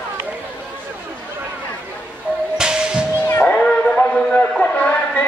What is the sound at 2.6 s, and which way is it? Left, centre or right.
Music, centre.